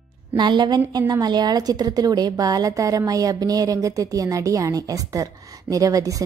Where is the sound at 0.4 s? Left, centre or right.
Right.